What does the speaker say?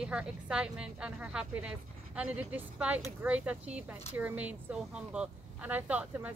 Her excitement and her happiness, and despite the great achievement, she remained so humble. And I thought to myself,